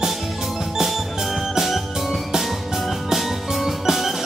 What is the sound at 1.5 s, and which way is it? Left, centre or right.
Music, centre.